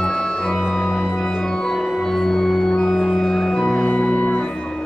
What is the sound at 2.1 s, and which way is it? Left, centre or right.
Organ, centre.